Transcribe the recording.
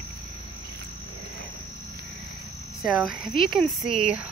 So if you can see